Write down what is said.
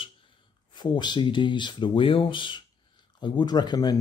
4 CDs for the wheels. I would recommend